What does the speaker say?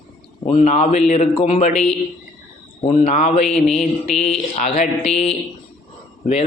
உன் நாவில் இருக்கும்படி உன் நாவை நீட்டி அகட்டி.